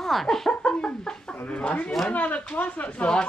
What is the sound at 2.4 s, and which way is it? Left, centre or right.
Speech, left.